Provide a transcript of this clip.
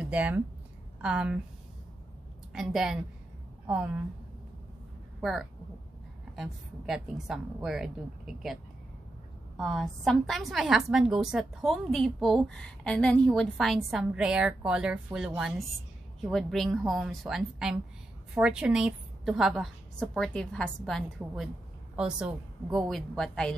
Them. And then where I'm forgetting some, where I do get. Sometimes my husband goes at Home Depot and then he would find some rare colorful ones he would bring home. So I'm fortunate to have a supportive husband who would also go with what I